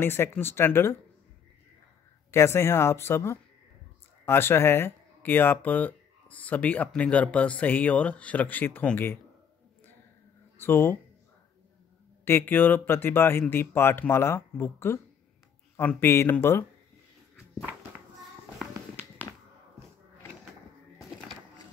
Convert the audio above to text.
Second standard. कैसे हैं आप सब? आशा है कि आप सभी अपने घर पर सही और सुरक्षित होंगे। So take your Pratibha Hindi Pathmala book on page number.